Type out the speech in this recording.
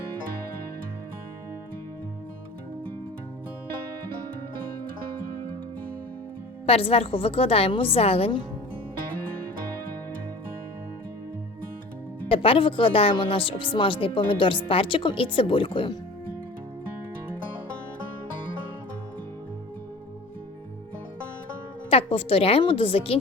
Тепер зверху викладаємо зелень. Тепер викладаємо наш обсмажений помідор з перчиком і цибулькою. Так повторяємо до закінчення.